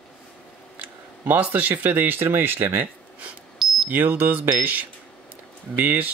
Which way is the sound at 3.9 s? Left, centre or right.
Right.